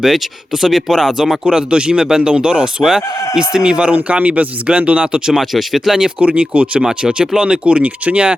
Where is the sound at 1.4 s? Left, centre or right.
Right.